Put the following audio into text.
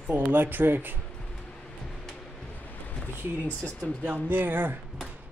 Full electric. The heating system's down there.